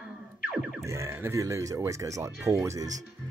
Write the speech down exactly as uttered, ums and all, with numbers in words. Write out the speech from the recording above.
Yeah, and if you lose, it always goes like pauses.